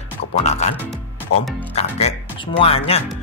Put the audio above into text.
Keponakan, om, kakek, semuanya.